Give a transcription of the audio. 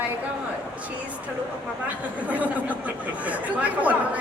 ก็ชีสทะลุออกมาบ้าง ซึ่งมีผลอะไร